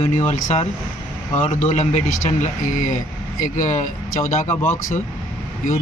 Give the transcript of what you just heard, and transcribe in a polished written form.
Universal और दो लंबे डिस्टेंस, एक 14 का बॉक्स।